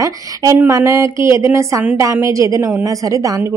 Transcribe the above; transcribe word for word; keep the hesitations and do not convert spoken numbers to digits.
And మనకి ఏదైనా sun damage ఏదైనా ఉన్నా సరే దాన్ని.